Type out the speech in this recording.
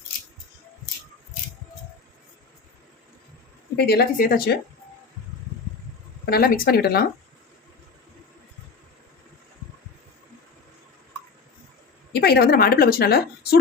இப்போ இது எல்லாத்தையும் சேர்த்தாச்சு. இப்போ நல்லா மிக்ஸ் பண்ணி விட்டுடலாம். இப்போ இதை வந்து நம்ம அடுப்பில் வச்சு நல்லா சூடு.